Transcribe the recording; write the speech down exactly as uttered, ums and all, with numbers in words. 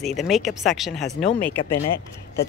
The makeup section has no makeup in it. The